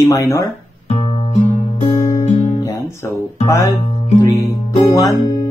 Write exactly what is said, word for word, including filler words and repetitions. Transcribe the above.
Minor. Yan. So, five, three, two, one.